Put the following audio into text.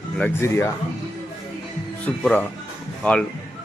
லக்ஸரியாக சூப்பராக ஹால்.